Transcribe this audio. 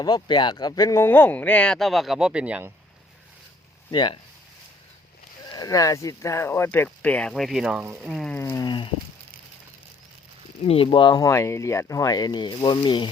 บ่แปลก ก็เป็นงงๆ แน่ แต่ว่าก็บ่เป็นหยัง เนี่ย น่าสิตา โอ้ย แปลกๆ ไหมพี่น้อง มีบ่ฮอยเลือดฮอยอันนี้ บ่มี